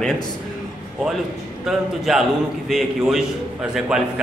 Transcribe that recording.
Olha o tanto de aluno que veio aqui hoje fazer a qualificação.